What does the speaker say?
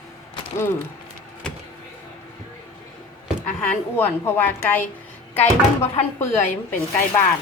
อาหารอ้วน เพราะว่าไก่มันบ่ทันเปื่อย มันเป็นไก่บ้าน